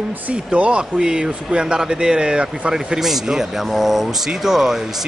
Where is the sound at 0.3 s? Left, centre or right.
Right.